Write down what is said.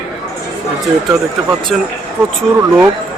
এই যে এটা দেখতে পাচ্ছেন প্রচুর লোক।